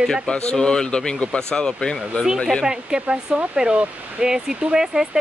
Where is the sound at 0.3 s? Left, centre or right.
Centre.